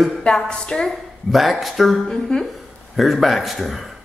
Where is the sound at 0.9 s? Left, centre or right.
Centre.